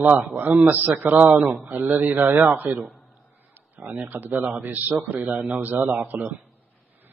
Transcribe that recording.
الله. وأما السكران الذي لا يعقل، يعني قد بلغ به السكر إلى أنه زال عقله.